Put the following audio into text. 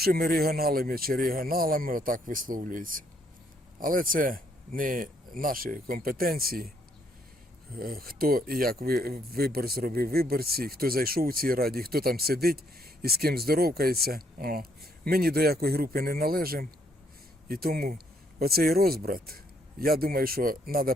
Бувшими регіоналами чи регіоналами, отак висловлюється. Але це не наші компетенції, хто і як вибор зробив виборці, хто зайшов у цій раді, хто там сидить і з ким здоровкається. О. Ми ні до якої групи не належимо. І тому оцей розбрат, я думаю, що треба.